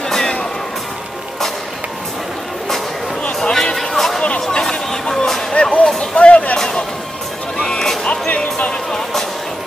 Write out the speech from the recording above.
네, 뭐 못 봐요 그냥. 앞에 있는 발을.